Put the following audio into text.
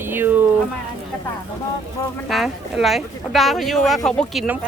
ຢູ່ ຮະ ອະໄລ ເຂົາດ່າເຂົາຢູ່ວ່າເຂົາບໍ່ກິນນຳ.